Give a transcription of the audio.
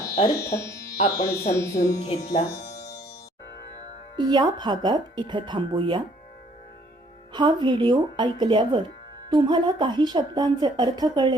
अर्थ आपण समजून घेतला. या भागात इथं थांबूया. हा व्हिडिओ ऐकल्यावर तुम्हाला काही शब्दांचे अर्थ कळले.